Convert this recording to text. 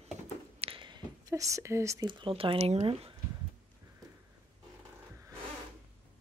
This is the little dining room.